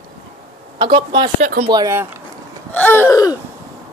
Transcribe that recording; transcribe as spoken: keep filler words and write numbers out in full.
I got my second one now.